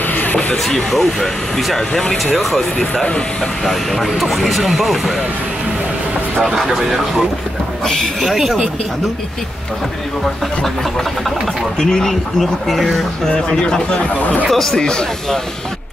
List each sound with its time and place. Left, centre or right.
0.0 s a sound: left
0.7 s speech: centre
6.4 s speech: centre
7.8 s speech: centre
8.3 s speech: centre
11.8 s speech: centre
13.2 s speech: centre
14.5 s speech: centre